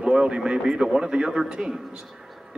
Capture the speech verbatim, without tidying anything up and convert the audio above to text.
Loyalty may be to one of the other teams.